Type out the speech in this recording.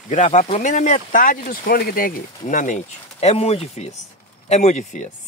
Gravar pelo menos a metade dos clones que tem aqui na mente. É muito difícil. É muito difícil.